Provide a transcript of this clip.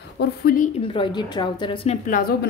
और fully embroidered trouser है। उसने प्लाजो।